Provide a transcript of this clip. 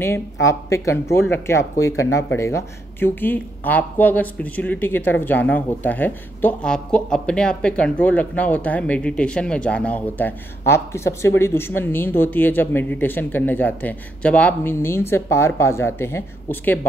आप पे कंट्रोल रख के आपको ये करना पड़ेगा, क्योंकि आपको अगर स्पिरिचुअलिटी की तरफ जाना होता है तो आपको अपने आप पे कंट्रोल रखना होता है, मेडिटेशन में जाना होता है। आपकी सबसे बड़ी दुश्मन नींद होती है जब मेडिटेशन करने जाते हैं। जब आप नींद से पार पा जाते हैं उसके